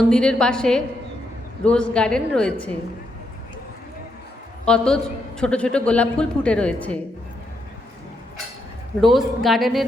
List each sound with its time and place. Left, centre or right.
0.1 s a woman's voice: centre
4.6 s a woman's voice: centre
9.0 s a woman's voice: centre